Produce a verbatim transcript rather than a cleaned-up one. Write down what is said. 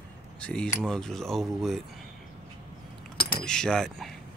See, these mugs was over with. They was shot.